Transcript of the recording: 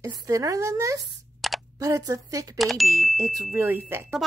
is thinner than this, but it's a thick baby. It's really thick. The